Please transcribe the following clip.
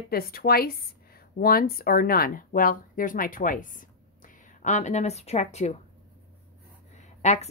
This twice, once, or none. Well, there's my twice. And then I'm going to subtract 2. X